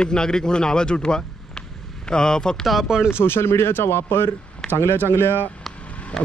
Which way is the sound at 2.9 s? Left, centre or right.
Centre.